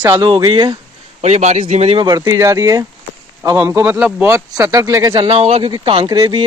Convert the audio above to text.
चालू हो गई है और ये बारिश धीमे धीमे बढ़ती जा रही है। अब हमको मतलब बहुत सतर्क लेके चलना होगा क्योंकि कांकरे भी